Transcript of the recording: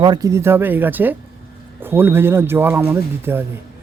আবার কি দিতে হবে? এই গাছে খোল ভেজানো জল আমাদের দিতে হবে।